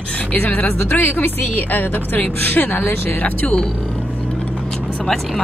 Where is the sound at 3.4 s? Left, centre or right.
Centre.